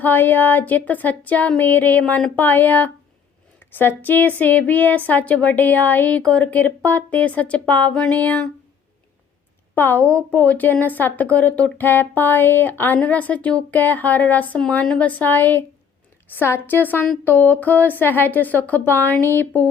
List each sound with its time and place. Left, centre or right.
0.0 s a woman's voice: left
9.7 s a woman's voice: left